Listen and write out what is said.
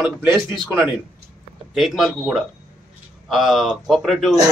మనకు ప్లేస్ తీసుకున్నా నేను టేక్మాల్కు కూడా కోఆపరేటివ్.